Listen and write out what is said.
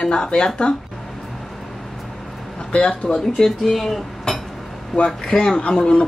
Akhyaarta, waad ujeediin, waa cream camal uu.